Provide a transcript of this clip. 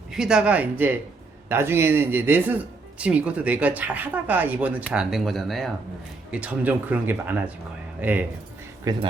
휘다가 이제 나중에는 이제 지금 이것도 내가 잘 하다가 이번은 잘 안 된 거잖아요. 이게 점점 그런 게 많아질 거예요. 예. 그래서.